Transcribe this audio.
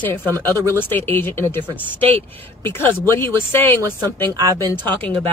From another real estate agent in a different state, because what he was saying was something I've been talking about.